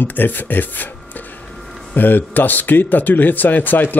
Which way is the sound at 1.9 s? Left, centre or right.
Left.